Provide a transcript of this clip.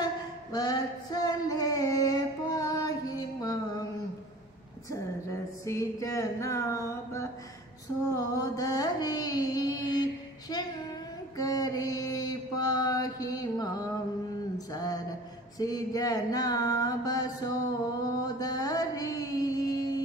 వత్సలే పాహి మాం సరసి జనాభ సోదరీ శంకరీ పాహి మాం సరసి జనాభ సోదరీ.